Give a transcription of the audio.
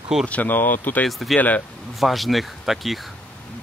Kurczę, no tutaj jest wiele ważnych takich